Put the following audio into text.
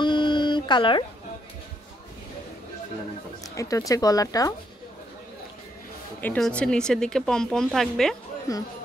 Colour. এটা হচ্ছে গলাটা, এটা হচ্ছে নিচের দিকে পমপম থাকবে।